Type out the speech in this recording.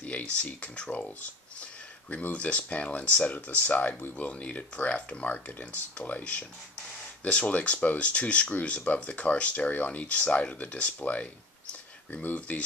The AC controls. Remove this panel and set it aside. We will need it for aftermarket installation. This will expose two screws above the car stereo on each side of the display. Remove these.